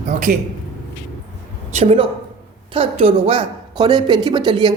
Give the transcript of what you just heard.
โอเค ใช่ไหมลูก ถ้าโจทย์บอกว่าขอได้เป็นที่มันจะเรียง